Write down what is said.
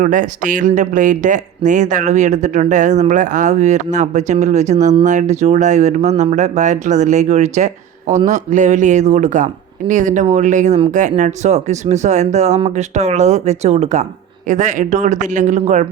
ഇവിടെ സ്റ്റീലിന്റെ പ്ലേറ്റ് നെയ്യ് തടവി എടുത്തിട്ടുണ്ട്. അത് നമ്മൾ ആവി വരുന്ന അപ്പച്ചമ്പിൽ വെച്ച് നന്നായിട്ട് ചൂടായി വരുമ്പം നമ്മുടെ ബാറ്റർ അതിലേക്ക് ഒഴിച്ച് ഒന്ന് ലെവൽ ചെയ്ത് കൊടുക്കാം. ഇനി ഇതിന്റെ മുകളിലേക്ക് നമുക്ക് നട്ട്സോ കിസ്മിസോ എന്തോ നമുക്കിഷ്ടമുള്ളത് വെച്ച് കൊടുക്കാം. ഇത് ഇട്ട് കൊടുത്തില്ലെങ്കിലും കുഴപ്പം.